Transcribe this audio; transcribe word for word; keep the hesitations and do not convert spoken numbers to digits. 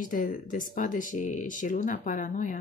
De, de spade și, și luna, paranoia.